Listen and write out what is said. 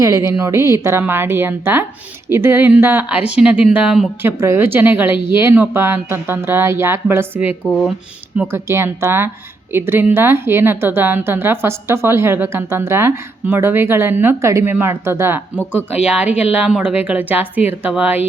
ಹೇಳಿದ್ದೀನಿ ನೋಡಿ, ಈ ಥರ ಮಾಡಿ ಅಂತ. ಇದರಿಂದ ಅರಿಶಿಣದಿಂದ ಮುಖ್ಯ ಪ್ರಯೋಜನಗಳು ಏನಪ್ಪ ಅಂತಂತಂದ್ರೆ, ಯಾಕೆ ಬಳಸಬೇಕು ಮುಖಕ್ಕೆ ಅಂತ. ಇದರಿಂದ ಏನಾಗ್ತದ ಅಂತಂದ್ರೆ, first of all ಹೇಳ್ಬೇಕಂತಂದ್ರೆ ಮೊಡವೆಗಳನ್ನು ಕಡಿಮೆ ಮಾಡ್ತದ. ಮುಖಕ್ಕೆ ಯಾರಿಗೆಲ್ಲ ಮೊಡವೆಗಳು ಜಾಸ್ತಿ ಇರ್ತವೆ.